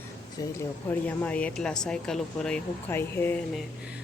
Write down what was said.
જોઈ લ્યો, ફળિયામાં એટલા સાયકલ ઉપર એ હુખાય છે ને.